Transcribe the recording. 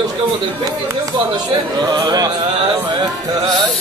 Skal man til bygg nú, Anna, ikki? Ja, ja, ja.